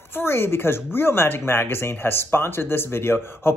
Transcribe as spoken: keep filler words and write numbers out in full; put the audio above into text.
Free because Real Magic Magazine has sponsored this video. Hope